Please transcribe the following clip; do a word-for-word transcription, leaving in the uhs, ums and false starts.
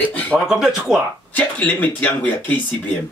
Wakakwambia chukua. Check limit yangu ya K C B M.